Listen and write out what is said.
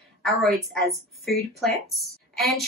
Aroids as food plants, and